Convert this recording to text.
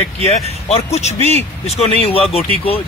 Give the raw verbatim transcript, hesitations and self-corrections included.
किया है और कुछ भी इसको नहीं हुआ गोटी को।